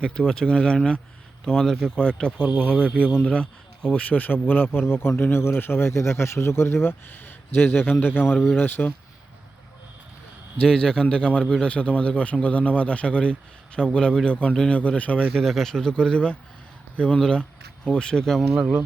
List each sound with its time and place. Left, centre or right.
0.0 s a man's voice: centre; by 5.9 s left
5.9 s speech: left
7.1 s speech: left
10.6 s a man's voice: centre
14.8 s a man's voice: left
15.4 s speech: centre